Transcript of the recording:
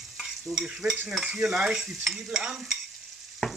So, wir schwitzen jetzt hier leicht die Zwiebel an.